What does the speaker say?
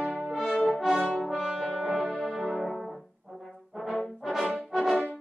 (no speech)